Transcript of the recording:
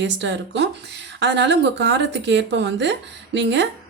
டேஸ்ட்டாக இருக்கும். அதனால் உங்கள் காரத்துக்கு ஏற்ப வந்து நீங்கள்